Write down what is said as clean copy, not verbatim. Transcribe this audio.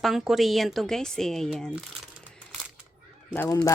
Pang Korean to guys eh. Ayan. Bagong